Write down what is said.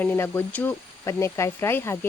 ಹಣ್ಣಿನ ಗೊಜ್ಜು, ಬದನೆಕಾಯಿ ಫ್ರೈ ಹಾಗೆ.